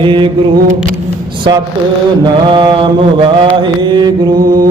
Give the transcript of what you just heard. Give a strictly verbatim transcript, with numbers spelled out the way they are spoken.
Waheguru, Satnam Waheguru.